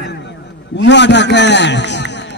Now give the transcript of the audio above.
What a catch!